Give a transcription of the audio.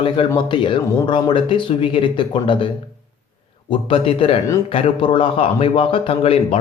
மத்தியில் மூன்றாம் இடத்தை சுவீகரித்துக் கொண்டது. உற்பத்தி திறன் கருப்பொருளாக அமைவாக தங்களின்.